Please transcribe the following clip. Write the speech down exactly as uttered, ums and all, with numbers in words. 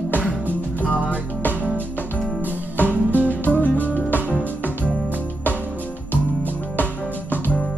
はーい。